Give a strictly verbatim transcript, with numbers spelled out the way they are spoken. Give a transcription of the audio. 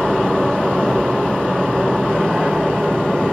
(no speech)